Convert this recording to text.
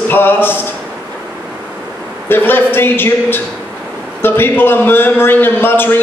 Passed. They've left Egypt. The people are murmuring and muttering.